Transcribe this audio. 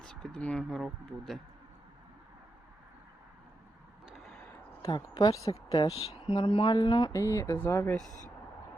Думаю, горох буде. Так, персик теж нормально і зав'язь.